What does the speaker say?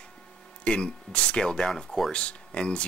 In scaled down, of course. And as